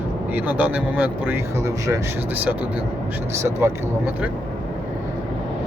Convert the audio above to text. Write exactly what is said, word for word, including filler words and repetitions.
І на даний момент проїхали вже шістдесят один шістдесят два кілометри.